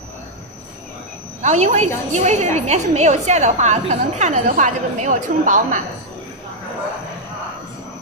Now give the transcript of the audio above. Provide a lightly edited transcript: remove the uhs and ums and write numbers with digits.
然后因为这里面是没有馅的话，可能看着的话这个没有撑饱满。